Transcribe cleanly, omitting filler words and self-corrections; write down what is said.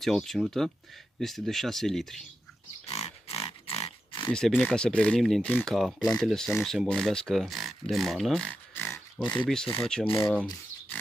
Obținută este de 6 litri. Este bine ca să prevenim din timp ca plantele să nu se îmbolnăvească de mană. Va trebui să facem